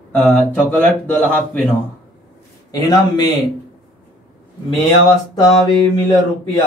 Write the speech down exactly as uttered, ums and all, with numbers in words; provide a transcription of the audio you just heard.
Chocolate දොළහක් වෙනවා. එහෙනම් මේ මේ අවස්ථාවේ මිල රුපියල්.